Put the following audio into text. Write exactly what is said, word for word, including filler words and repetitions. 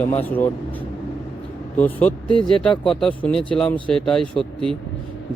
Famous road. তো সত্যি যেটা কথা শুনেছিলাম সেটাই সত্যি।